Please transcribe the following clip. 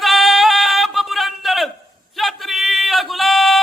Purandar Kshatriya.